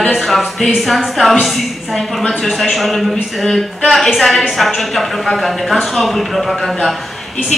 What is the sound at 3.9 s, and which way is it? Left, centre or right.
A woman's voice, centre.